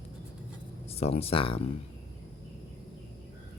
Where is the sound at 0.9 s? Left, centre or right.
Left.